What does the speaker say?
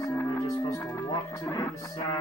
So am I just supposed to walk to the other side?